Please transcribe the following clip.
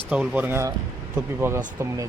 தவுள் பாருங்கள், தொப்பி பார்க்க சுத்தம் பண்ணி.